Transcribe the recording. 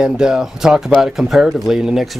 And we'll talk about it comparatively in the next